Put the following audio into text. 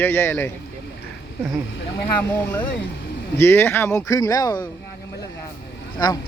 เยอะแยะเลย ยังไม่5 โมงเลย เย่5 โมงครึ่งแล้ว งานยังไม่เลิกงานเลย เอา